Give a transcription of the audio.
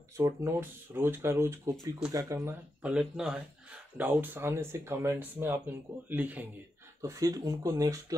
Short notes, रोज का रोज copy को क्या करना है, पलटना है। डाउट्स आने से कमेंट्स में आप इनको लिखेंगे तो फिर उनको नेक्स्ट।